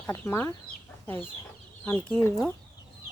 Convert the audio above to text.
আর মা, এই যে এখন কি হইব?